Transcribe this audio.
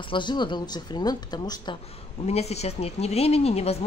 Сложила до лучших времен, потому что у меня сейчас нет ни времени, ни возможности.